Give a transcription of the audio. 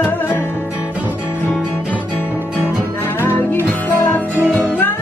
Now you serve me.